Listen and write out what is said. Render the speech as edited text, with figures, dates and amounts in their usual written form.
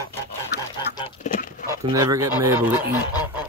Can never get Mabel to eat.